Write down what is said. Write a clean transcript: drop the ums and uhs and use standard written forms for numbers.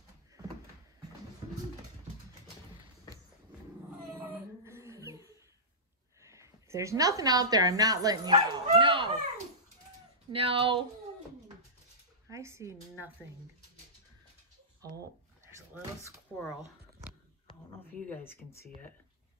If there's nothing out there, I'm not letting you out. No. No. I see nothing. Oh, there's a little squirrel. I don't know if you guys can see it.